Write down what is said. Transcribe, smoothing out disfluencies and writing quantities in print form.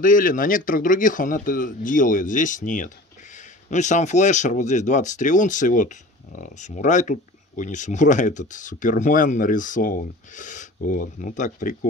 Модели. На некоторых других он это делает, здесь нет. Ну и сам флешер, вот здесь 23 унции, вот самурай тут, ой, не самурай, этот супермен нарисован. Вот, ну так прикольно.